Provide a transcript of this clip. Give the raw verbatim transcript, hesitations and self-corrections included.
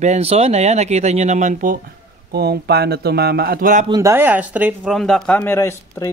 Benson. Ayan, nakita nyo naman po kung paano tumama. At wala pong daya, straight from the camera, straight.